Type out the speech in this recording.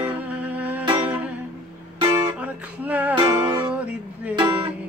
On a cloudy day.